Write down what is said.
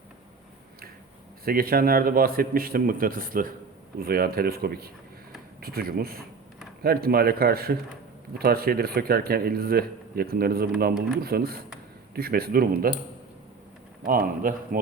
Size geçenlerde bahsetmiştim, mıknatıslı uzayan teleskopik tutucumuz. Her ihtimale karşı bu tarz şeyleri sökerken elinizde yakınlarınızda bundan bulundurursanız düşmesi durumunda anında.